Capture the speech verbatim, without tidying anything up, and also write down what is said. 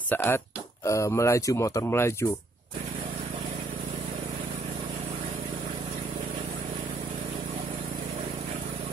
saat e, melaju, motor melaju.